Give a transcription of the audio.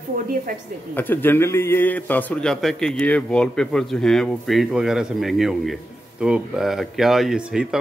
4D effects देती हैं। अच्छा, जनरली ये तासुर जाता है कि ये वॉलपेपर जो हैं वो पेंट वगैरह से महंगे होंगे, तो क्या ये सही था?